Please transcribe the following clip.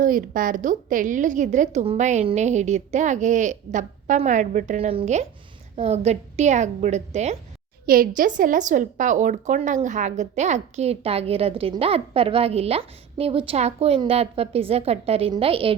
ಇರಬಾರ್ದು. ತೆಳ್ಳಗಿದ್ರೆ ತುಂಬ ಎಣ್ಣೆ ಹಿಡಿಯುತ್ತೆ. ಹಾಗೆ ದಪ್ಪ ಮಾಡಿಬಿಟ್ರೆ ನಮಗೆ ಗಟ್ಟಿ ಆಗಿಬಿಡುತ್ತೆ. ಎಡ್ಜಸ್ ಎಲ್ಲ ಸ್ವಲ್ಪ ಒಡ್ಕೊಂಡಂಗೆ ಆಗುತ್ತೆ ಅಕ್ಕಿ ಹಿಟ್ಟಾಗಿರೋದ್ರಿಂದ, ಅದು ಪರವಾಗಿಲ್ಲ. ನೀವು ಚಾಕುವಿಂದ ಅಥವಾ ಪಿಜ್ಜಾ ಕಟ್ಟರಿಂದ.